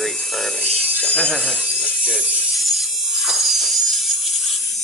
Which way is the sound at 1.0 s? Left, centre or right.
Left.